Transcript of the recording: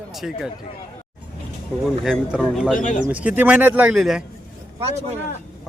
ठीक आहे, ठीक आहे. बघून घ्या मित्रांनो, लागलेली म्हैस. किती महिन्यात लागलेली आहे? 5 महिने.